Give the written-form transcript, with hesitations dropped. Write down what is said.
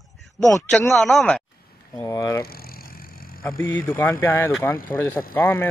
बहुत चंगा नाम है। और अभी दुकान पे आए हैं, दुकान पे थोड़ा जैसा काम है।